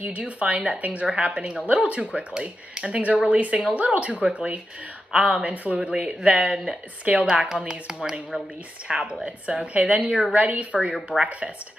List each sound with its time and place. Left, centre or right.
0.0 s speech: right
3.0 s speech: right
9.8 s speech: right